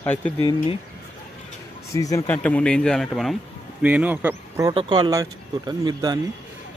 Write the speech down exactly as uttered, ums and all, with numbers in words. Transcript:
అయితే దీన్ని సీజన్ కంటే ముందు ఏం చేయాలంటే మనం, నేను ఒక ప్రోటోకాల్ లాగా చెప్తుంటాను, మీరు దాన్ని.